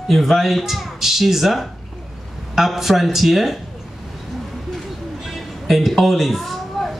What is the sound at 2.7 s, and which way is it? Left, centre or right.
Speech, centre.